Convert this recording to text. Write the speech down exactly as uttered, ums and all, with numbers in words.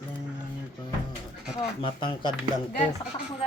Lang to. Mat- Matangkad lang to. Gar, saksak mo.